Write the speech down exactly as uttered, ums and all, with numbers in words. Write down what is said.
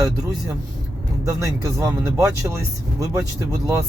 Друзі, давненько з вами не бачились. Вибачте, будь ласка.